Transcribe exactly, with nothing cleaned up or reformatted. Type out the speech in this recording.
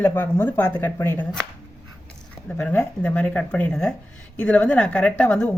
பார்க்கும்போது பார்த்து கட் பண்ணிவிடுங்க. இந்த பாருங்கள், இந்த மாதிரி கட் பண்ணிவிடுங்க. இதில் வந்து நான் கரெக்டாக வந்து.